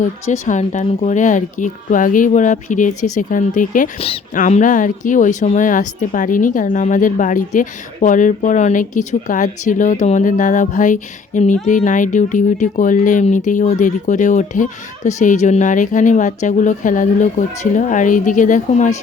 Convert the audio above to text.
হচ্ছে স্নান টান করে আর কি। একটু আগেই ওরা ফিরেছে সেখান থেকে। আমরা আর কি ওই সময় আসতে পারিনি, কারণ আমাদের বাড়িতে পরের পর অনেক কিছু কাজ ছিল। তোমাদের দাদা ভাই এমনিতেই নাইট ডিউটি ফিউটি করলে এমনিতেই ও দেরি করে ওঠে, তো সেই জন্য। আর এখানে বাচ্চাগুলো খেলাধুলো করছিল। আর এইদিকে দেখো মাসি।